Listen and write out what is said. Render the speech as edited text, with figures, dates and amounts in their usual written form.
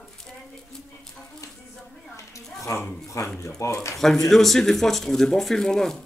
Prime, il n'y a pas. Prime Video aussi, des fois, tu trouves des bons films là.